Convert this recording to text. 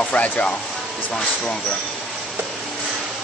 Fragile. This one's stronger.